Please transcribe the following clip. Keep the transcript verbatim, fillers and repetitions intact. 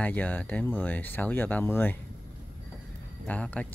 Giờ tới mười sáu giờ ba mươi. Đó có.